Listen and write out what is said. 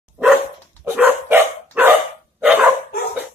(no speech)